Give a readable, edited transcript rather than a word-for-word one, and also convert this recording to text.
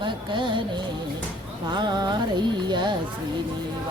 ಬಾರಯ್ಯ. ಶ್ರೀನಿವಾಸ.